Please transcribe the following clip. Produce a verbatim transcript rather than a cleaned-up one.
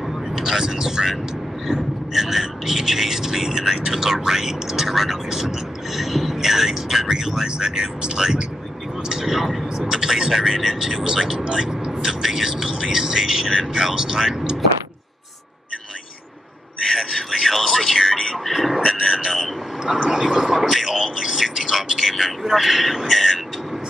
Cousin's friend, and then he chased me, and I took a right to run away from him. And I, I realized that it was like the place I ran into was like like the biggest police station in Palestine, and like they had like hella security, and then um, they all like fifty cops came out, and.